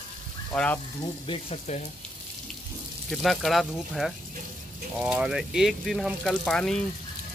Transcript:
और आप धूप देख सकते हैं कितना कड़ा धूप है। और एक दिन हम कल पानी